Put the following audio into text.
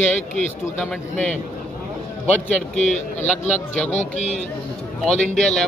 है कि इस टूर्नामेंट में बढ़ चढ़ के अलग अलग जगहों की ऑल इंडिया।